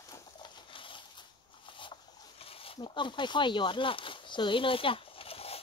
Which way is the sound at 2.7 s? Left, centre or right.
Left.